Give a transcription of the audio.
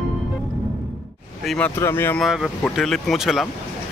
এইমাত্র আমি আমার হোটেলে পৌঁছালাম।